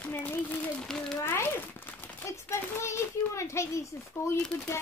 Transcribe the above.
These are great, especially if you want to take these to school. You could get